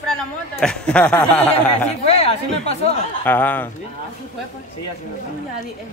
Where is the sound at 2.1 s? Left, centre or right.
Centre.